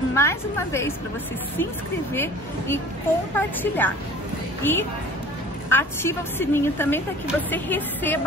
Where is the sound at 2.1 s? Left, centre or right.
Centre.